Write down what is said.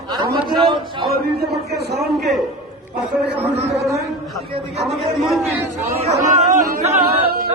আমাদের অভিভাবককে সালামকে 500 টাকা পুরস্কৃত করেন আমাদের মুরব্বী।